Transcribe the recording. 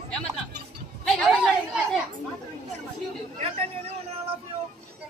Captain, anyone, all of you.